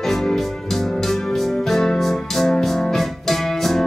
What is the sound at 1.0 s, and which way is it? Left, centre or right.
Music, centre.